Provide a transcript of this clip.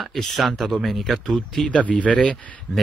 E santa domenica a tutti da vivere.